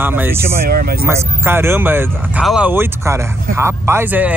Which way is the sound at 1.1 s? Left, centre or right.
Centre.